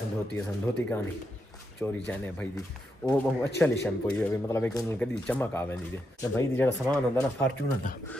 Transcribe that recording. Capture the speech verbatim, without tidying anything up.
धोती असां धोती कहानी चोरी चाहने भाई दी। वो बहुत अच्छा वाली शैम्पू ही होवे, मतलब कि उन्होंने गड्डी चमक आवे नहीं। ते भाई दी जेह्ड़ा सामान होंदा ना फार्चूनर दा।